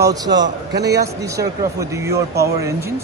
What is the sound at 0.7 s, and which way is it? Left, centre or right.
Speech, right.